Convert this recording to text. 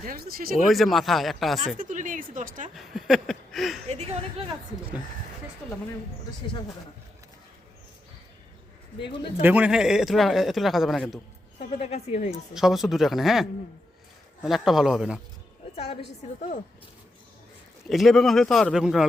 ঢেঁড়স তো শেষই। ওই যে মাথায় একটা আছে। আজকে তুলে নিয়ে গেছি 10টা। এদিকে অনেকগুলো গাছ ছিল, শেষ করলাম, মানে ওটা শেষ আর হবে না। বেগুনের বেগুন এখানে এত রাখা যাবে না কিন্তু। সফেদা গাছ ইয়ে হয়ে গেছে। সব হচ্ছে দুটো এখানে, হ্যাঁ, মানে একটা ভালো হবে না। ওই চারা বেশি ছিল তো। এগুলো বেগুন হলে তো আর বেগুন কেনা।